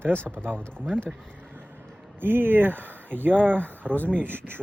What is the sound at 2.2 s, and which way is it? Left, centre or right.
Speech, right.